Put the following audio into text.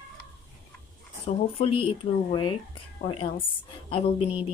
So hopefully it will work, or else I will be needing